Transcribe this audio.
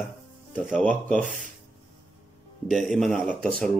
تتوقف دائما على التصرف.